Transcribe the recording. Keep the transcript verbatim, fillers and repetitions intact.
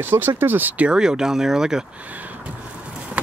It looks like there's a stereo down there, like a...